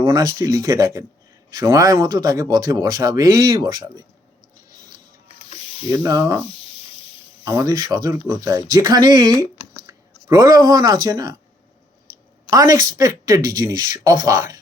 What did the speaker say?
সর্বনাশটি লিখে রাখেন, সময় মতো তাকে পথে বসাবেই বসাবে। এ না আমাদের সতর্কতায়, যেখানে প্রলোভন আছে না, আনএক্সপেক্টেড জিনিস, অফার।